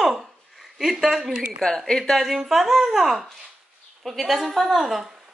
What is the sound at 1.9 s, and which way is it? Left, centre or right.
Speech, centre.